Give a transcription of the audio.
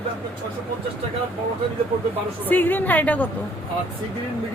আপনার 650 টাকা, বড়টা নিলে পড়বে 1200 টাকা। সি গ্রিন হাড়িটা কত? আর সি গ্রিন।